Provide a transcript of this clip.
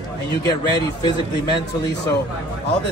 And you get ready physically, mentally. So all this.